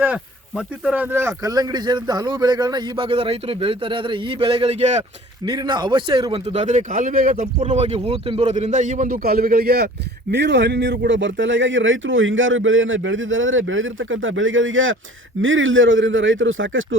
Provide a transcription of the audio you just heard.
ಮತ್ತಿತರ ಅಂದರೆ ಕಲ್ಲಂಗಡಿ ಸೇರಿದಂತೆ ಹಲವು ಬೆಳೆಗಳನ್ನ ಈ ಭಾಗದ ರೈತರು ಬೆಳೀತಾರೆ. ಆದರೆ ಈ ಬೆಳೆಗಳಿಗೆ ನೀರಿನ ಅವಶ್ಯ ಇರುವಂಥದ್ದು. ಆದರೆ ಕಾಲುವೆಗೆ ಸಂಪೂರ್ಣವಾಗಿ ಹೂಳು ತುಂಬಿರೋದ್ರಿಂದ ಈ ಒಂದು ಕಾಲುವೆಗಳಿಗೆ ನೀರು, ಹನಿ ನೀರು ಕೂಡ ಬರ್ತಾ ಇಲ್ಲ. ಹೀಗಾಗಿ ರೈತರು ಹಿಂಗಾರು ಬೆಳೆಯನ್ನು ಬೆಳೆದಿದ್ದಾರೆ. ಆದರೆ ಬೆಳೆದಿರ್ತಕ್ಕಂಥ ಬೆಳೆಗಳಿಗೆ ನೀರು ಇಲ್ಲದೆ ಇರೋದ್ರಿಂದ ರೈತರು ಸಾಕಷ್ಟು.